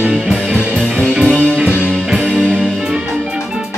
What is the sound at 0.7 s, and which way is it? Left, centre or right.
Music, right.